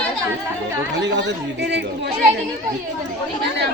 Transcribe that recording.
যতখানি আছে দিয়ে দিচ্ছি।